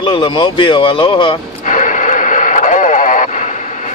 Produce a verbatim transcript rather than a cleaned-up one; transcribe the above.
Lula, Mobile, aloha. Aloha.